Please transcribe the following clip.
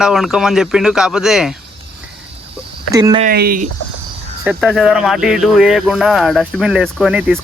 వండుకోమని చెప్పిండు. కాకపోతే తిన్న ఈ చెత్త చెదారం అటు ఇటు వేయకుండా డస్ట్బిన్లు వేసుకొని.